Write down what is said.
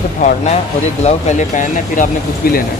फाड़ना है और ये ग्लव पहले पहनना है, फिर आपने कुछ भी लेना है।